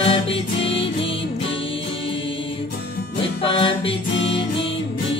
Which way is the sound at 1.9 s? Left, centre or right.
Left.